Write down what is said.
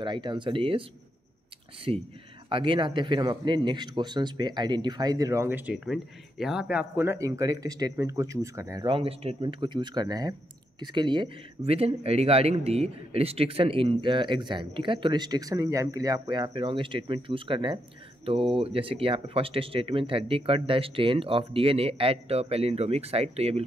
Right answer is C. Again आते हैं फिर हम अपने नेक्स्ट क्वेश्चंस पे, identify the wrong statement. यहाँ पे आपको ना इनकरेक्ट स्टेटमेंट को चूज़ करना है, रॉन्ग स्टेटमेंट को चूज़ करना है। किसके लिए? With in regarding the restriction in enzyme, ठीक है। तो रिस्ट्रिक्शन एंजाइम के लिए आपको यहाँ पे wrong statement choose करना है। तो जैसे कि यहाँ पे फर्स्ट स्टेटमेंट है they cut the strand of DNA at palindromic site, तो ये बिल्कुल।